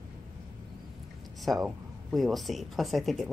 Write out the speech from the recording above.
So we will see. Plus, I think it